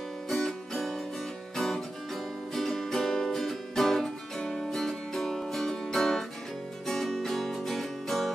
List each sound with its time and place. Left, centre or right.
0.3 s music: centre
2.5 s music: centre